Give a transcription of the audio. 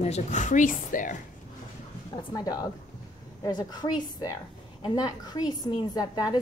There's a crease there. That's my dog. There's a crease there. And that crease means that that is